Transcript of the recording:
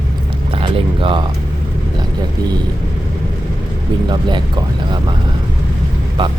อัตราเร่งก็ หลังจากที่ วิ่งรอบแรกก่อนแล้วก็มา ปรับ